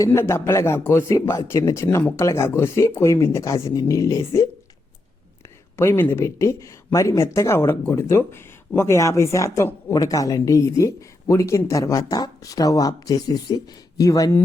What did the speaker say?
చిన్న దబ్బలుగా కోసి చిన్న చిన్న ముక్కలుగా కోసి పొయ్యి మీద కాసిన నీళ్ళు వేసి పొయ్యి మీద పెట్టి మరి మెత్తగా ఉడకకూడదు, ఒక 50% ఉడకాలండి. ఇది ఉడికిన తర్వాత స్టవ్ ఆఫ్ చేసేసి ఇవన్నీ.